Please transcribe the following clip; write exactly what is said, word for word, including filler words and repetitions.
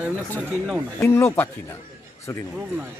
এমনি কোনো চিহ্নও না, চিহ্ন পাচ্ছি না শরীর মধ্যে।